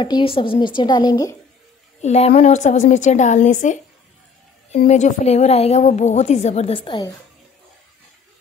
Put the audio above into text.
कटी हुई सब्ज़ मिर्चें डालेंगे। लेमन और सब्ज़ मिर्चें डालने से इनमें जो फ्लेवर आएगा वो बहुत ही ज़बरदस्त आएगा।